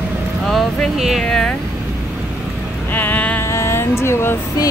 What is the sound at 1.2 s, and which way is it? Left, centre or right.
Speech, centre.